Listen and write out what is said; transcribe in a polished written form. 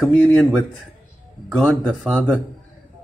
Communion with God the Father.